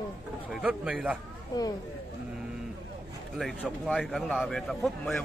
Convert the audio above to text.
Sawi dawt mai la. Lei chawp ngai hi kan ngah ve ta khawp mai a.